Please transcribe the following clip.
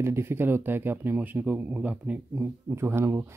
लिए डिफ़िकल्ट होता है कि अपने इमोशन को अपने जो है ना वो।